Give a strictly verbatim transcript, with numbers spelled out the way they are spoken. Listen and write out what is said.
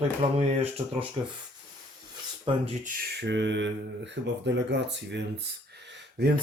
Tutaj planuję jeszcze troszkę w, spędzić yy, chyba w delegacji, więc, więc.